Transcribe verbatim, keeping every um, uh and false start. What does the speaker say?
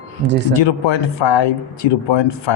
G sir. Zero point five zero point five.